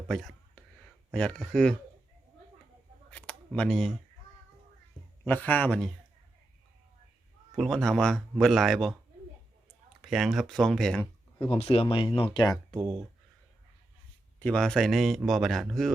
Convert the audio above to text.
ประหยัด ประหยัดก็คือ บัดนี้ ราคาบัดนี้ ผู้ลางคนถามว่าเบิดหลายบ่ แผงครับสองแผง คือผมซื้อมาใหม่นอกจากตัวที่ว่าใส่ในบ่อบาดาลคือ